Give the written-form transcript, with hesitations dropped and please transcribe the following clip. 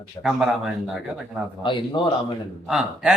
కంబరామాయణం లాగా రంగనాథ ఎన్నో రామాయణాలు.